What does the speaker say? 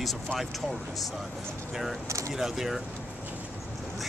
These are five Torahs. They're, you know, they're.